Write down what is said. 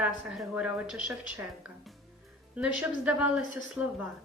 Тараса Григоровича Шевченка. Ну, щоб здавалося слова.